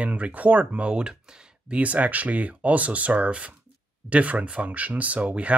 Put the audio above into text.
In record mode, these actually also serve different functions. So we have